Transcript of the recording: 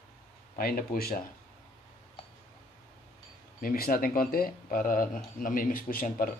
Fine na po siya. Mimix natin konti para namimix po siya.